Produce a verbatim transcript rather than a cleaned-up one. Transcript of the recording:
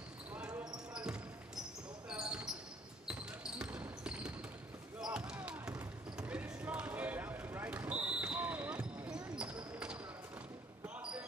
Finish strong, dude. Right.